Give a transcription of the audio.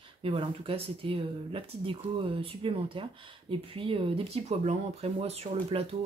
Mais voilà, en tout cas, c'était la petite déco supplémentaire. Et puis des petits pois blancs. Après, moi, sur le plateau,